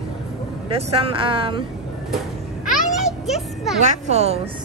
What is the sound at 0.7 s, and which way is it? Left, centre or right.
Speech, centre.